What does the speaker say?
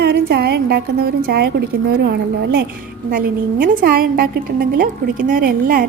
എല്ലാവരും ചായ ഉണ്ടാക്കുന്നവരും ചായ കുടിക്കുന്നവരുമാണല്ലോ അല്ലേ? എന്നാൽ ഇനി ഇങ്ങനെ ചായ ഉണ്ടാക്കിയിട്ടുണ്ടെങ്കിൽ കുടിക്കുന്നവരെല്ലാവരും.